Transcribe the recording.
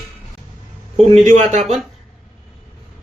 फोडणी देऊ आता आपण.